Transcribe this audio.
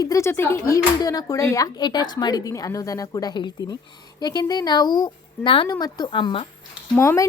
ಇದ್ರ ಜೊತೆಗೆ ಈ ವಿಡಿಯೋನ ಕೂಡ ಯಾಕೆ ಅಟ್ಯಾಚ್ ಮಾಡಿದ್ದೀನಿ ಅನ್ನೋದನ್ನು ಕೂಡ ಹೇಳ್ತೀನಿ. ಯಾಕೆಂದರೆ ನಾನು ಮತ್ತು ಅಮ್ಮ ಮಾಮ್.